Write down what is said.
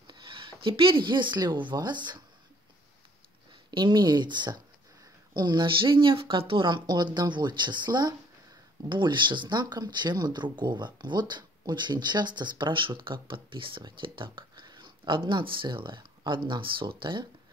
Теперь, если у вас имеется умножение, в котором у одного числа больше знаком, чем у другого. Вот очень часто спрашивают, как подписывать. Итак, 1,01.